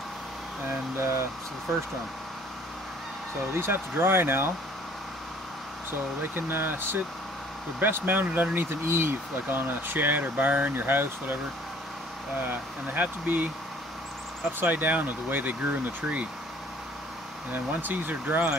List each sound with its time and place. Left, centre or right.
0.9 s speech: right
3.5 s speech: right
6.3 s speech: right
8.5 s speech: right
12.4 s speech: right
14.6 s speech: right
17.5 s speech: right